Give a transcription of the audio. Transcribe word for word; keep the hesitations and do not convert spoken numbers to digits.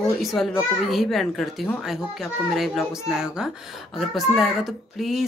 तो इस वाले ब्लॉग को भी यहीं पे एंड करती हूँ। I hope कि आपको मेरा ये ब्लॉग पसंद आया होगा। अगर पसंद आएगा तो प्लीज़।